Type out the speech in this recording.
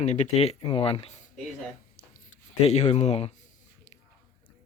ນີ້ໄປເຕະເມື່ອວານ. เตะไส? เตะอยู่ห้วยม่วง